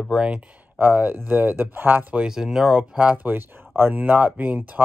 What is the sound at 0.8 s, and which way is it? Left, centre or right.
Speech, right.